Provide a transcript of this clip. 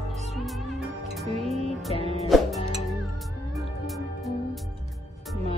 Sweet Caroline.